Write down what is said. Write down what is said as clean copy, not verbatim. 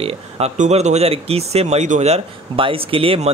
अक्टूबर 2021 से मई 2022 के लिए।